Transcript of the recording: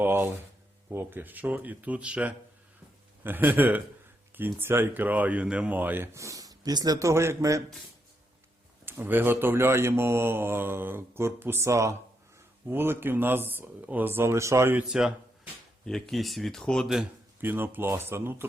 Поки що. І тут ще кінця і краю немає. Після того, як ми виготовляємо корпуса вуликів, у нас залишаються якісь відходи пінопласта. Ну,